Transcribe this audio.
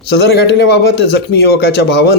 सदर घटनेबाबत जखमी युवकाच्या भावानं.